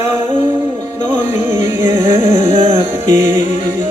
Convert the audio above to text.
วน้อเมียพี่